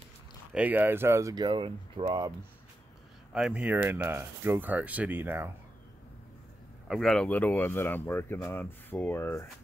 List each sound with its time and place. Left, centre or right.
0.6 s speech: centre
3.3 s speech: centre
6.9 s speech: centre